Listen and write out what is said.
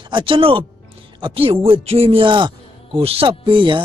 အကျွန်ုပ်အပြစ်ဝဋ်ကြွေးများကိုဆပ်ပေးရ